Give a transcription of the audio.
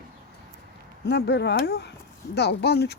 Набираю. Да, в баночку.